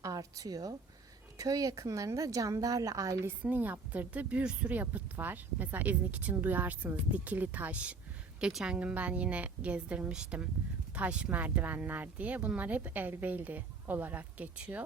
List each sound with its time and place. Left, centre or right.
0.0 s speech: right
3.2 s a woman's voice: right